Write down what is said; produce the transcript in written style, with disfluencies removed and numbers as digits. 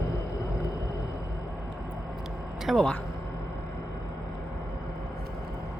ใช่ป่าวะ